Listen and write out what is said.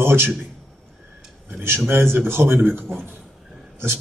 שלי, ואני שומע את זה בכל מיני מקומות. אז.